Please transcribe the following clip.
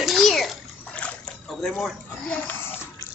Here. Over there more? Yes.